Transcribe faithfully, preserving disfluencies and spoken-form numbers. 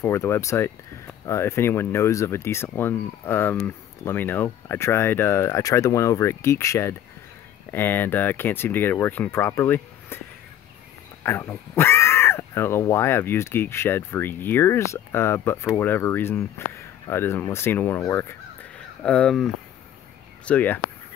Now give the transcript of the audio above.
For the website. Uh, if anyone knows of a decent one, um, let me know. I tried uh, I tried the one over at Geekshed, and uh, can't seem to get it working properly. I don't know. I don't know why. I've used Geekshed for years, uh, but for whatever reason, uh, it doesn't seem to want to work. Um, so yeah.